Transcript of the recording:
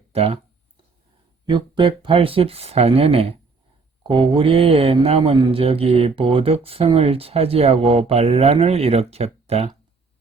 684년에 고구려의 남은적이 보덕성을 차지하고 반란을 일으켰다.